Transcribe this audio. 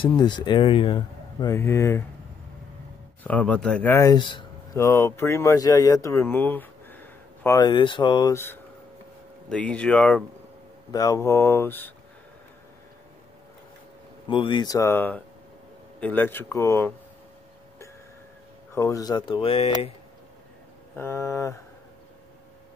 In this area right here. Sorry about that, guys. So pretty much, yeah, you have to remove probably this hose, the EGR valve hose, move these electrical hoses out the way.